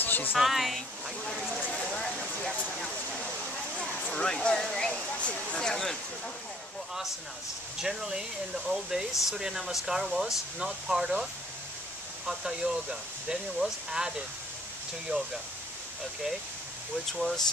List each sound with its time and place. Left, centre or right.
0.0 s a sound: left
0.4 s speech: centre
1.6 s a sound: left
2.0 s a sound: centre
3.8 s speech: centre
5.6 s speech: centre
7.8 s speech: centre
12.3 s speech: centre
15.1 s speech: right
17.1 s speech: centre